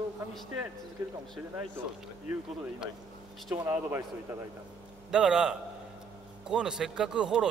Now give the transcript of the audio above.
を加味して続けるかもしれないということで、今貴重なアドバイスをいただいた。だからこういうのせっかくフォロー。